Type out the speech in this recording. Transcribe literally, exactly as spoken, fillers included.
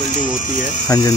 Welding होती है। हाँ जी।